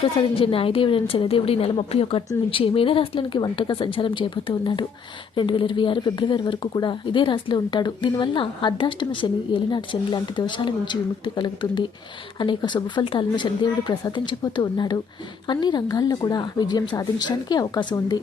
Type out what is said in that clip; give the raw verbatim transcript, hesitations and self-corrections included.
ప్రసాదించే న్యాయదేవుడైన శనిదేవుడి నెల ముప్పై ఒకటి నుంచి మీనరాశిలోనికి ఒంటరిగా సంచారం చేయబోతూ ఉన్నాడు. రెండు వేల ఇరవై ఆరు ఫిబ్రవరి వరకు కూడా ఇదే రాశిలో ఉంటాడు. దీనివల్ల అర్ధాష్టమ శని, ఏలినాటి శని లాంటి దోషాల నుంచి విముక్తి కలుగుతుంది. అనేక శుభ ఫలితాలను శనిదేవుడు ప్రసాదించబోతూ ఉన్నాడు. అన్ని రంగాల్లో కూడా విజయం సాధించడానికి అవకాశం ఉంది.